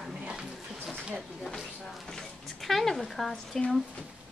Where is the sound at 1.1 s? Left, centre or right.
Centre.